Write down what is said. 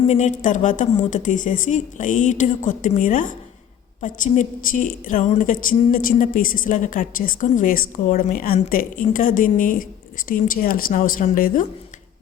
Minute తర్వాత మూత తీసేసి లైట్గా కొత్తిమీర, పచ్చిమిర్చి రౌండ్గా చిన్న చిన్న పీసెస్ లాగా కట్ చేసుకొని వేసుకోవడమే, అంతే. ఇంకా దీన్ని స్టీమ్ చేయాల్సిన అవసరం లేదు.